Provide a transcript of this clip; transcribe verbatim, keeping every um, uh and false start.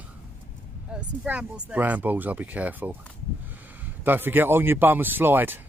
Oh, there's some brambles there. Brambles, I'll be careful. Don't forget, on your bum and slide.